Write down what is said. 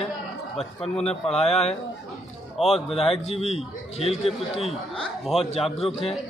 बचपन में उन्हें पढ़ाया है और विधायक जी भी खेल के प्रति बहुत जागरूक हैं।